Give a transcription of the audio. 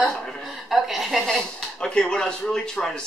Okay. Okay, what I was really trying to